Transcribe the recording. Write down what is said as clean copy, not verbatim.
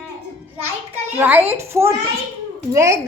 Right का Right foot, leg.